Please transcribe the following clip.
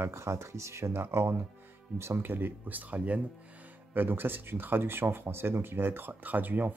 La créatrice Fiona Horne, il me semble qu'elle est australienne. Donc ça, c'est une traduction en français, donc il va être traduit en